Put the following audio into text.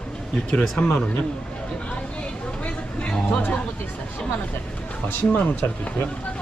1kg에 3만 원이요? 더 좋은 것도 있어. 10만 원짜리. 아, 10만 원짜리도 있고요?